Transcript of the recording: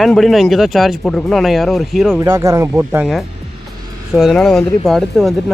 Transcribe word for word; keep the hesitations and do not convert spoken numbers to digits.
Plan படி நான் இங்கே தான் சார்ஜ் போட்டிருக்கணும். ஆனால் யாரோ ஒரு ஹீரோ விடாக்காரங்க போட்டாங்க. ஸோ அதனால் வந்துட்டு இப்போ அடுத்து வந்துட்டு.